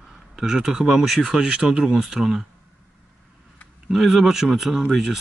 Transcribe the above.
Także to chyba musi wchodzić w tą drugą stronę. No i zobaczymy, co nam wyjdzie.